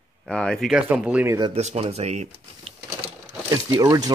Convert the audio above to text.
If you guys don't believe me that this one is it's the original.